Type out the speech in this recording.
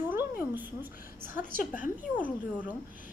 Yorulmuyor musunuz? Sadece ben mi yoruluyorum?